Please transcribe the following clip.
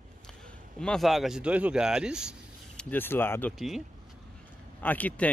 Uma vaga de dois lugares, desse lado aqui. Aqui tem.